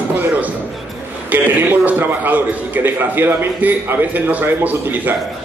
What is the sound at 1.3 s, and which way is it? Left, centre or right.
A man's voice, right.